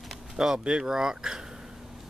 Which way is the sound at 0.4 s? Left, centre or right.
Right.